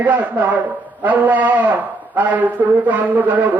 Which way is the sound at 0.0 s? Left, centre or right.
Right.